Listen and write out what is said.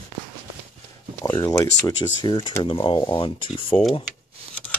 All your light switches here, turn them all on to full.